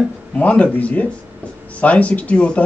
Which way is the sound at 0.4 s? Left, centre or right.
Left.